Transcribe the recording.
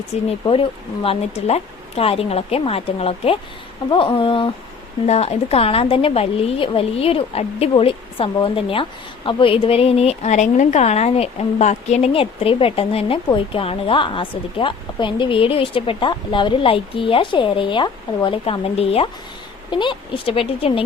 ബീച്ചിനിപ്പോൾ ഒരു വന്നിട്ടുള്ള കാര്യങ്ങളൊക്കെ, മാറ്റങ്ങളൊക്കെ. അപ്പോൾ എന്താ ഇത് കാണാൻ തന്നെ വലിയൊരു അടിപൊളി സംഭവം തന്നെയാണ്. അപ്പോൾ ഇതുവരെ ഇനി ആരെങ്കിലും കാണാൻ ബാക്കിയുണ്ടെങ്കിൽ എത്രയും പെട്ടെന്ന് തന്നെ പോയി കാണുക, ആസ്വദിക്കുക. അപ്പോൾ എന്റെ വീഡിയോ ഇഷ്ടപ്പെട്ട എല്ലാവരും ലൈക്ക് ചെയ്യുക, ഷെയർ ചെയ്യുക, അതുപോലെ കമൻറ്റ് ചെയ്യുക. പിന്നെ ഇഷ്ടപ്പെട്ടിട്ടുണ്ടെങ്കിൽ.